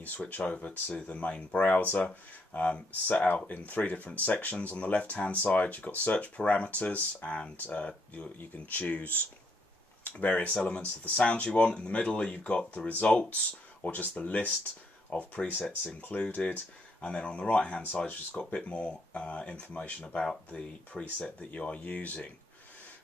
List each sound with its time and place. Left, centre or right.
0.0 s speech: left